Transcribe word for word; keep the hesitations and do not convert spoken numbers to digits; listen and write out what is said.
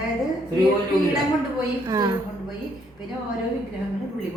അതായത് പീഠം കൊണ്ടുപോയി കൊണ്ടുപോയി പിന്നെ ഓരോ വിഗ്രഹങ്ങളും ഉള്ളി.